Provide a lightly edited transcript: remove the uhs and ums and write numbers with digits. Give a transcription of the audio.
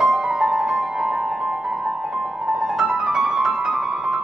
(no speech)